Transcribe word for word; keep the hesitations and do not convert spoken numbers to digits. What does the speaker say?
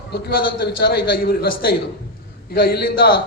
ಮುಖ್ಯವಾದಂಥ ವಿಚಾರ ಈಗ ಈ ರಸ್ತೆ ಇದು. ಈಗ ಇಲ್ಲಿಂದ.